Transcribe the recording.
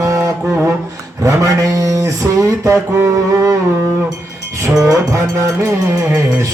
నాకు రమణీ సీతకు శోభనమే.